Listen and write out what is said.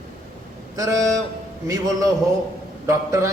तर मी बोललो हो. डॉक्टरां.